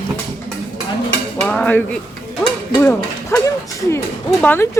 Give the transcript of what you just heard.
와, 여기, 어? 뭐야? 파김치. 오, 마늘종.